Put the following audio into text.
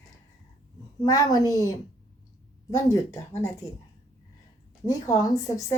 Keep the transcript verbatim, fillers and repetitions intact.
มาวันนี้วันหยุดจ้ะวันอาทิตย์มีของแซ